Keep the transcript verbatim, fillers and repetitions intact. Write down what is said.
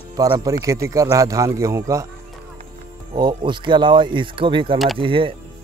पारंपरिक खेती कर रहा है धान गेहूं का, और उसके अलावा इसको भी करना चाहिए।